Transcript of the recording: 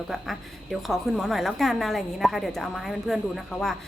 ก็อ่ะเดี๋ยวขอคุณหมอหน่อยแล้วกันนะอะไรอย่างนี้นะคะ เดี๋ยวจะเอามาให้เพื่อนๆดูนะคะว่า